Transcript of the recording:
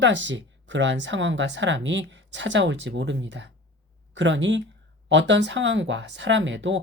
또다시 그러한 상황과 사람이 찾아올지 모릅니다. 그러니 어떤 상황과 사람에도